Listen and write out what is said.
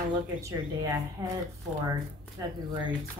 Look at your day ahead for February.